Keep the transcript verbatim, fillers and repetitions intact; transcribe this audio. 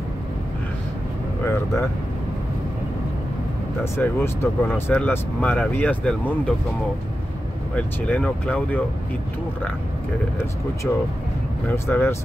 ¿Verdad? Te hace gusto conocer las maravillas del mundo, como el chileno Claudio Iturra, que escucho, me gusta ver.